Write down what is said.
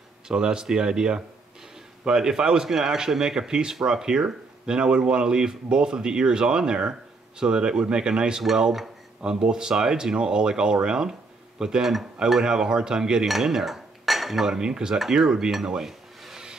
So that's the idea. But if I was going to actually make a piece for up here, then I would want to leave both of the ears on there so that it would make a nice weld on both sides, you know, all around. But then I would have a hard time getting it in there, you know what I mean? Because that ear would be in the way.